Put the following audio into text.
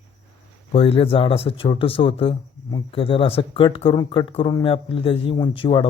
पहिले झाड असं छोटंसं होतं, मग त्याला असं कट करून कट करून मी आपली त्याची उंची वाढवली.